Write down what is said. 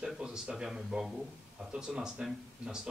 Pozostawiamy Bogu, a to, co nastąpi.